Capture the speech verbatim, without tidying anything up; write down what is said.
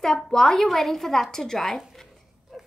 Step while you're waiting for that to dry,